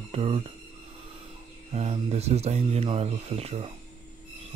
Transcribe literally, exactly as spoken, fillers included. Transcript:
Dirt, and this is the engine oil filter.